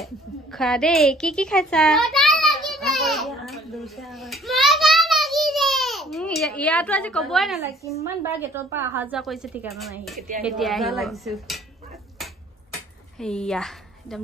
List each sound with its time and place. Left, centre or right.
0.0 s a sound: centre
8.2 s a woman's voice: centre
13.2 s a woman's voice: centre